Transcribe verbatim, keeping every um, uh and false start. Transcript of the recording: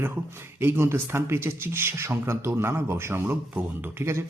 রাখো, এই গ্রন্থে স্থান পেয়েছে চিকিৎসা সংক্রান্ত নানা গবেষণামূলক প্রবন্ধ, ঠিক আছে।